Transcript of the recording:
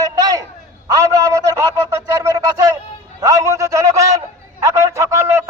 নাই। আমরা আমাদের ভারপ্রাপ্ত চেয়ারম্যানের কাছে রামগঞ্জ জনগণ এখন সকল লোক।